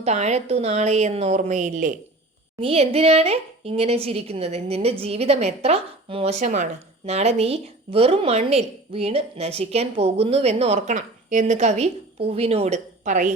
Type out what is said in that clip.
താഴത്തു നാളെയെന്നോർമ്മയില്ലേ. നീ എന്തിനാണ് ഇങ്ങനെ ചിരിക്കുന്നത്? നിന്റെ ജീവിതം എത്ര മോശമാണ്. നാളെ നീ വെറും മണ്ണിൽ വീണ് നശിക്കാൻ പോകുന്നുവെന്ന് ഓർക്കണം എന്ന് കവി പൂവിനോട് പറയുക.